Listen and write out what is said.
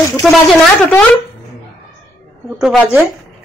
2টো বাজে না টোটন? 2টো বাজে।